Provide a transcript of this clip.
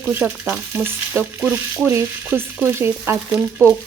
शकता, मस्त कुरकुरीत खुसखुशीत, आतून पोकळ.